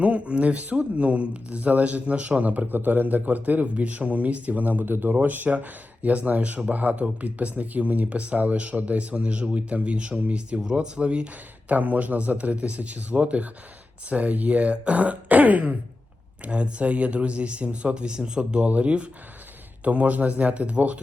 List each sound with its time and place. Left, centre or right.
0.0 s speech: right